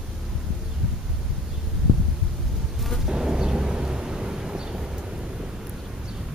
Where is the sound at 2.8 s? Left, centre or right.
Centre.